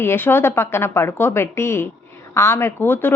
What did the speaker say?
యశోద పక్కన పడుకోబెట్టి ఆమె కూతురు.